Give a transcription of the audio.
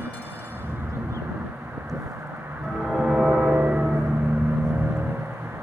(no speech)